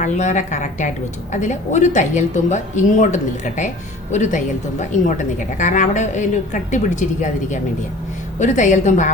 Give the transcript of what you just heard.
വളരെ കറക്റ്റായിട്ട് വെച്ചു. അതിൽ ഒരു തയ്യൽ തുമ്പ് ഇങ്ങോട്ട് നിൽക്കട്ടെ, ഒരു തയ്യൽ തുമ്പ് ഇങ്ങോട്ട് നിൽക്കട്ടെ. കാരണം അവിടെ ഒരു കട്ടി പിടിച്ചിരിക്കാതിരിക്കാൻ വേണ്ടിയാണ്. ഒരു തയ്യൽ തുമ്പ്.